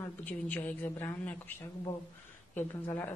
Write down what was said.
Albo 9 jajek zebrałem jakoś tak, bo jedno.